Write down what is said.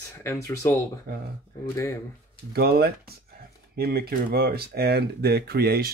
Ends Resolve. Oh damn. Gullet, Mimikyu Reverse, and the Creation.